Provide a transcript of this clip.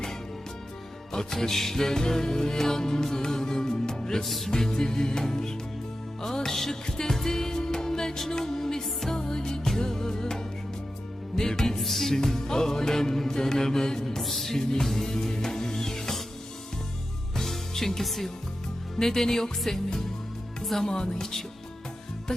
Ateşlere yandığının resmidir. Aşık dedin Mecnun misali kör. Ne bilsin alemde ne mevsimidir. Çünküsü yok, nedeni yok sevmenin, zamanı hiç yok.